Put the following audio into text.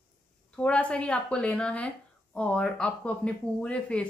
थोड़ा सा ही आपको लेना है और आपको अपने पूरे फेस।